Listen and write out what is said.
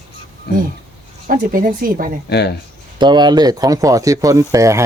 นี่ มันสิเป็นจังซี่ไปเนี่ย เออ แต่ว่าเลขของพ่อที่เพิ่นแปลให้